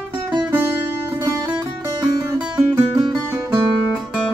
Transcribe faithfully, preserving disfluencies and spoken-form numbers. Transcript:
(no speech)